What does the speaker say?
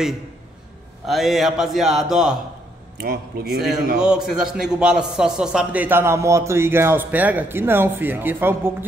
Aí, rapaziada, ó. Ó, pluguinho original. Cê é louco, vocês acham que o Nego Bala só sabe deitar na moto e ganhar os pega? Aqui não, filho. Aqui faz um pouco de